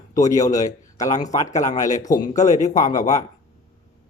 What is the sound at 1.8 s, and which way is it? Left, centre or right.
Speech, centre.